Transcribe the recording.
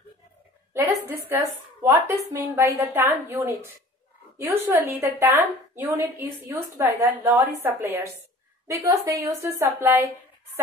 Let us discuss what is meant by the TAM unit. Usually the TAM unit is used by the lorry suppliers because they used to supply